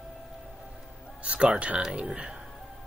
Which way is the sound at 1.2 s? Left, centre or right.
Right.